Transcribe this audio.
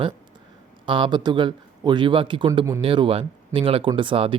ആപത്തുകൾ ഒഴിവാക്കിക്കൊണ്ട് മുന്നേറുവാൻ നിങ്ങളെക്കൊണ്ട് സാധിക്കും.